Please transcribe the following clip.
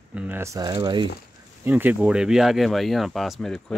ऐसा है भाई। इनके घोड़े भी आ गए भाई यहाँ पास में, देखो।